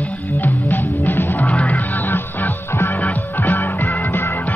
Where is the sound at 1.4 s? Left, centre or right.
Left.